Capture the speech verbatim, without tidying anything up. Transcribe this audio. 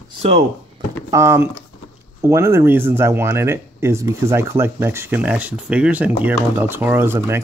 So, um, one of the reasons I wanted it is because I collect Mexican action figures, and Guillermo del Toro is a Mexican.